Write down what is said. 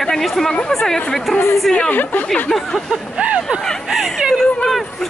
Я, конечно, могу посоветовать Трусям купить, но я не знаю.